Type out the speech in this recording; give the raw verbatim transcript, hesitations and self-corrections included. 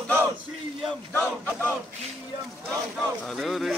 C M down down C M down.